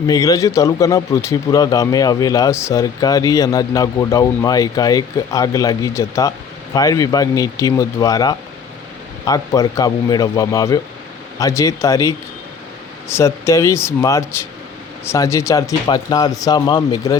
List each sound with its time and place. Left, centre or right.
0.1 s a man's voice: centre